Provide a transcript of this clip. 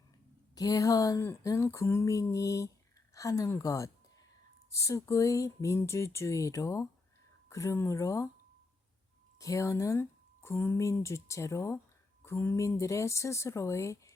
개헌은 국민이 하는 것, 숙의 민주주의로, 그러므로 개헌은 국민 주체로 국민들의 스스로의.